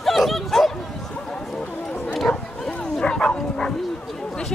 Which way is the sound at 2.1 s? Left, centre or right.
Centre.